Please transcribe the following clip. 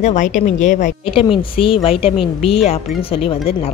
Vitamin A, vitamin C, vitamin B அப்படின்னு சொல்லி வந்து.